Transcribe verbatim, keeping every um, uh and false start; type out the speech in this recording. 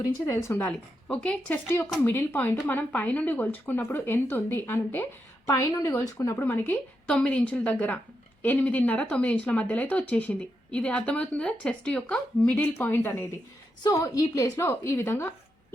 గురించి తెలిసి ఉండాలి. ఓకే, చెస్ట్ యొక్క మిడిల్ పాయింట్ మనం పైనుండి కొలుచుకున్నప్పుడు ఎంత ఉంది అని అంటే, పైనుండి కొలుచుకున్నప్పుడు మనకి తొమ్మిది ఇంచుల దగ్గర, ఎనిమిదిన్నర తొమ్మిది ఇంచుల మధ్యలో అయితే వచ్చేసింది. ఇది అర్థమవుతుంది కదా, చెస్ట్ యొక్క మిడిల్ పాయింట్ అనేది. సో ఈ ప్లేస్లో ఈ విధంగా.